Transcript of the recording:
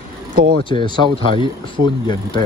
多謝收睇，歡迎訂。